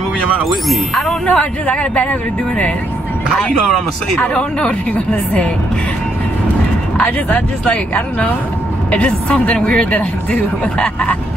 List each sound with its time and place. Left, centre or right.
1.2 s speech: left
4.3 s speech: centre
7.0 s speech: left